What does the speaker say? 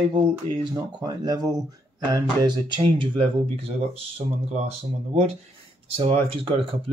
Table is not quite level, and there's a change of level because I've got some on the glass, some on the wood. So I've just got a couple